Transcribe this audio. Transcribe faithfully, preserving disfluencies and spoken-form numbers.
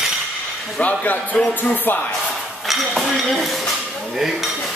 Rob got two oh two five. Eight.